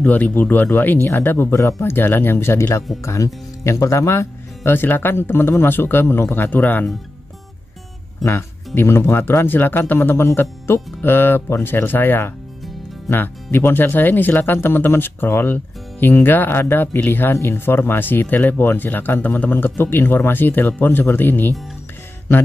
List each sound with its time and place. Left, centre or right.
0.0 s speech: left
1.5 s speech: left
8.2 s speech: left